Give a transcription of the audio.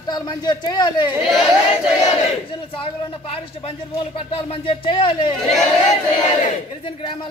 పట్టాలు మంజూరు చేయాలి. గిరిజనుల సాగులో ఉన్న ఫారెస్ట్ బంజరు భూములు పట్టాలు మంజూరు చేయాలి. గిరిజన గ్రామాల.